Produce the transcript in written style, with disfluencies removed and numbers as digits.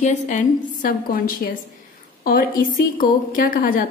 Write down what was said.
And subconscious. और इसी को क्या कहा जाता